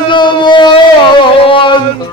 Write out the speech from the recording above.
Zaman.